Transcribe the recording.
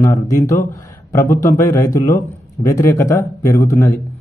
దీంతో ప్రభుత్వంపై రైతుల్లో వ్యతిరేకత పెరుగుతున్నది.